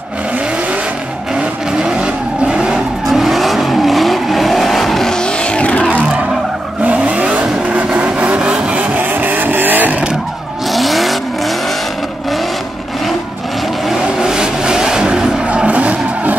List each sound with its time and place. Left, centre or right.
1.3 s vehicle: centre; by 5.9 s left
5.9 s vehicle: right
10.7 s vehicle: centre
13.8 s vehicle: centre